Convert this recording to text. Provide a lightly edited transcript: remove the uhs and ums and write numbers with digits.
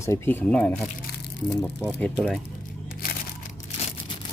ใส่พริกหน่อยนะครับ มันบ่ปอเผ็ดเต้าใด